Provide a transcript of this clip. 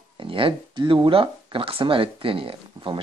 يعني هاد الأولى كنقسمها على الثانية، مفهوم؟